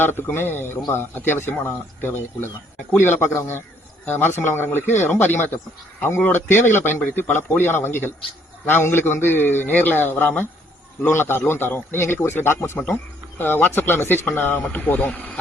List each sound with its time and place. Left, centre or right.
0.0 s speech: left